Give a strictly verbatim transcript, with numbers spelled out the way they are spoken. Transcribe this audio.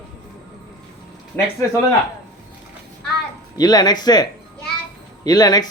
Next சொல்லுங்க. இல்ல, next. இல்ல, நெக்ஸ்ட்.